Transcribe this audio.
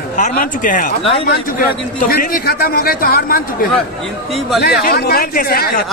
हार मान चुके हैं आप? हार मान चुके हैं। तो गिनती खत्म हो गई तो हार मान चुके हैं। गिनती वाली मोबाइल कैसे?